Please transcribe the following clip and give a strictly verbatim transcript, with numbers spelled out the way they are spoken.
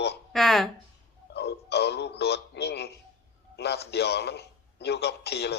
อ่า เอาเอาลูกโดดยิ่งนัดเดียวมันอยู่กับทีเลย